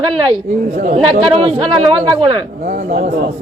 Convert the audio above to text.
নাই। না কারণ ইনশাল্লাহ নামাজ লাগবো না।